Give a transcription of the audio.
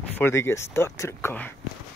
Before they get stuck to the car.